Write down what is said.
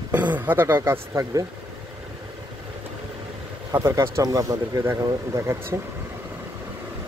হাতাটাও কাজ থাকবে। হাতার কাজটা আমরা আপনাদেরকে দেখাচ্ছি।